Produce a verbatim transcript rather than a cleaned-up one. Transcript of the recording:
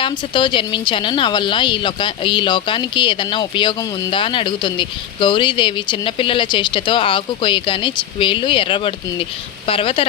అంశతో జన్మించాను, నా వల్ల ఈ లోక ఈ లోకానికి ఏదన్నా ఉపయోగం ఉందా అని అడుగుతుంది. గౌరీదేవి చిన్నపిల్లల చేష్టతో ఆకు కొయ్యగానే వేళ్ళు ఎర్రబడుతుంది. పర్వత.